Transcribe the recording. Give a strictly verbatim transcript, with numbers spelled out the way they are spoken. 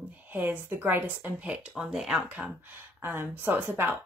has the greatest impact on their outcome. Um, so it's about